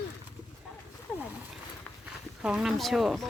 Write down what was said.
ของนำโชค